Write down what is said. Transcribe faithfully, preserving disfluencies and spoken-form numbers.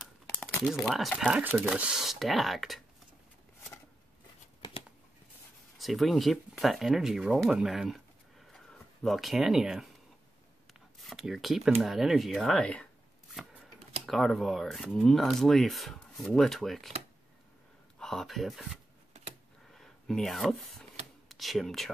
These last packs are just stacked. See if we can keep that energy rolling, man. Volcania. You're keeping that energy high. Gardevoir, Nuzleaf, Litwick, Hoppip, Meowth, Chimchar.